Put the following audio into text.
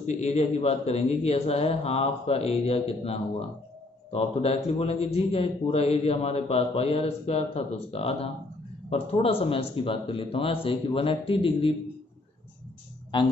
Area की बात करेंगे कि ऐसा है हाफ का एरिया कितना हुआ, तो आप तो डायरेक्टली बोलेंगे ठीक है पूरा एरिया हमारे पास पाई are square था तो उसका आधा। पर थोड़ा सा मैं इसकी बात कर लेता हूँ ऐसे कि 180 डिग्री।